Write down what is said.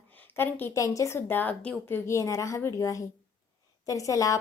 कारण की त्यांच्यासुद्धा अगदी उपयोगी येणारा हा व्हिडिओ आहे. तर चला.